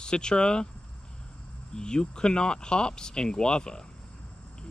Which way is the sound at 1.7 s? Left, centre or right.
Left.